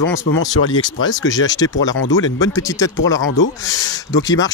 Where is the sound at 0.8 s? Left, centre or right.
Left.